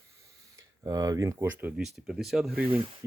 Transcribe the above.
Він коштує 250 гривень.